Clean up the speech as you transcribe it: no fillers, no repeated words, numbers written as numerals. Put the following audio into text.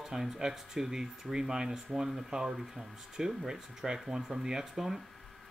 Times x to the 3 minus 1 in the power becomes 2, right? Subtract 1 from the exponent.